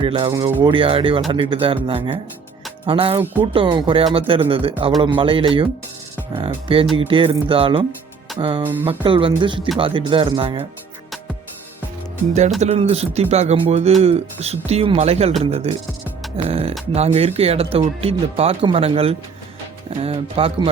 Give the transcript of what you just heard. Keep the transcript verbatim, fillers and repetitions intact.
அவங்க ஓடி ஆடி விளாண்டுக்கிட்டு தான் இருந்தாங்க. ஆனாலும் கூட்டம் குறையாம தான் இருந்தது. அவ்வளோ மழையிலையும் பேஞ்சிக்கிட்டே இருந்தாலும் மக்கள் வந்து சுற்றி பார்த்துக்கிட்டு தான் இருந்தாங்க. இந்த இடத்துல இருந்து சுற்றி பார்க்கும்போது சுற்றியும் மலைகள் இருந்தது. நாங்கள் இருக்க இடத்த ஒட்டி இந்த பாக்கு மரங்கள், பாக்கு மரம்.